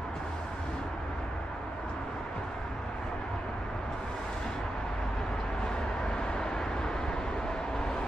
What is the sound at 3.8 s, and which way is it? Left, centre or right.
Vehicle, centre.